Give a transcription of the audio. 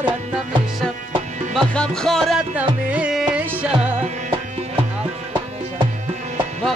نمی‌شم، من غم خارت نمی‌شم.